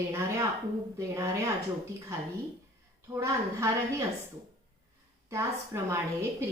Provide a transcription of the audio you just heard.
देणाऱ्या, ऊब देणाऱ्या ज्योतीखाली थोडा अंधारही असतो. त्याचप्रमाणे.